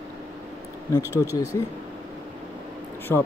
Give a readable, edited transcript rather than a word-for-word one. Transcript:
Next వచ్చేసి shop.